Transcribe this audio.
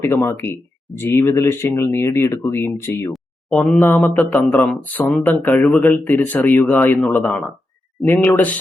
പ്രാവർത്തികമാക്കി ജീവിത ലക്ഷ്യങ്ങൾ നേടിയെടുക്കുകയും ചെയ്യൂ. ഒന്നാമത്തെ തന്ത്രം സ്വന്തം കഴിവുകൾ തിരിച്ചറിയുക എന്നുള്ളതാണ്. നിങ്ങളുടെ